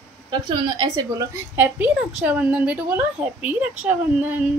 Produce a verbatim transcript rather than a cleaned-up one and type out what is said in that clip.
रक्षाबंधन ऐसे बोलो, हैप्पी रक्षाबंधन बेटू, बोलो हैप्पी रक्षाबंधन।